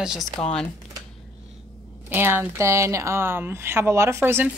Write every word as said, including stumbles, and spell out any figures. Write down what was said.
It's just gone. And then um, have a lot of frozen